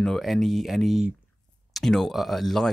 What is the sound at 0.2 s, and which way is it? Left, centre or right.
Speech, centre.